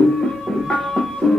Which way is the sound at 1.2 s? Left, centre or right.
Centre.